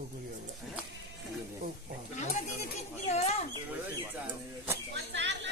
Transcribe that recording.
हाम्रो दिदी 3 किलो हो।